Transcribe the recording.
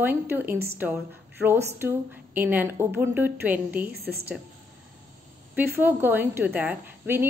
Going to install ROS2 in an Ubuntu 20 system. Before going to that, we need